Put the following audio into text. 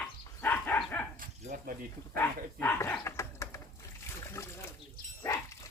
Luas ba di itu kan FC.